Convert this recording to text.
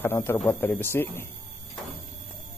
Karena terbuat dari besi.